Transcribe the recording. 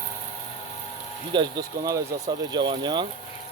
Widać doskonale zasadę działania.